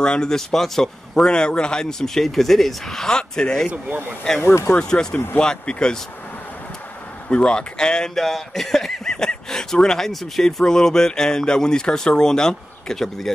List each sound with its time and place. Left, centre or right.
0.0 s speech: centre
3.7 s speech: right
4.6 s speech: centre
7.2 s speech: centre